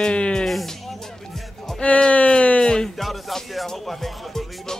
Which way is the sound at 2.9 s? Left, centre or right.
Centre.